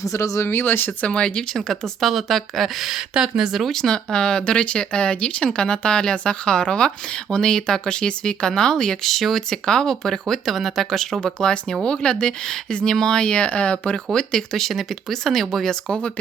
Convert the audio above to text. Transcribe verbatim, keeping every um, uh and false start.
Зрозуміла, що це моя дівчинка, то стало так, е, так незручно. Е, До речі, е, дівчинка Наталя Захарова, у неї також є свій канал. Якщо цікаво, переходьте, вона також робить класні огляди, знімає. Е, Переходьте, і хто ще не підписаний, обов'язково.